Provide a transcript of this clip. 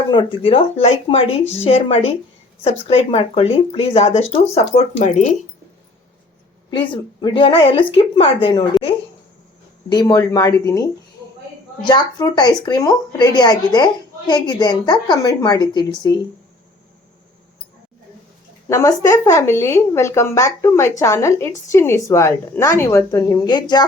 ನೋಡ್ತಿದ್ದೀರೋ like ಮಾಡಿ, share ಮಾಡಿ, subscribe ಮಾಡ್ಕೊಳ್ಳಿ ಪ್ಲೀಸ್. ಆದಷ್ಟು ಸಪೋರ್ಟ್ ಮಾಡಿ ಪ್ಲೀಸ್. ವಿಡಿಯೋನ ಎಲ್ಲೂ ಸ್ಕಿಪ್ ಮಾಡದೆ ನೋಡಿ. ಡಿಮೋಲ್ಡ್ ಮಾಡಿದ್ದೀನಿ. Jack fruit ice cream ready ಆಗಿದೆ. ಹೇಗಿದೆ ಅಂತ ಕಮೆಂಟ್ ಮಾಡಿ ತಿಳಿಸಿ. ನಮಸ್ತೆ family, welcome back to my channel, it's Chinni's World. ನಾನಿವತ್ತು ನಿಮಗೆ ಜಾಕ್